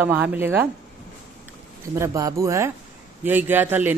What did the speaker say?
वहाँ मिलेगा। तो मेरा बाबू है, यही गया था लेने।